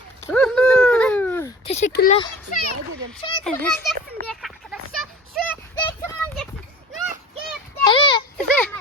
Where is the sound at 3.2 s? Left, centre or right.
Centre.